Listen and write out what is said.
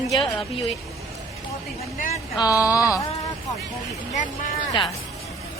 เยอะเหรอพี่ยุ้ย ปกติมันแน่นแต่ อ๋อ ว่าก่อนโควิดแน่นมาก จ้ะ